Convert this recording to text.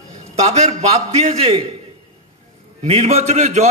তাদের বাদ দিয়ে যে নির্বাচনে জয়।